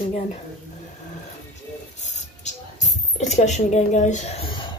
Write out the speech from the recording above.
Again. It's gushing again, guys.